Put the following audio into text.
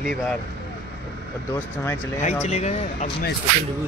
पहली बार। और दोस्त हमारे चले गए, भाई चले गए। अब मैं स्पेशल रिव्यू।